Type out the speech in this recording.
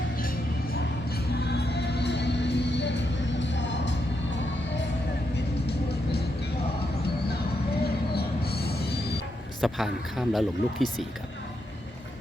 สะพานข้ามละหลมลูกที่ 4 ครับ